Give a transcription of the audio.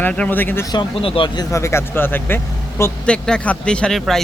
প্যানেলটার মধ্যে কিন্তু সম্পূর্ণ গর্জিয়াস ভাবে কাজ করা থাকবে। প্রত্যেকটা খাদ্য শাড়ির প্রাইস।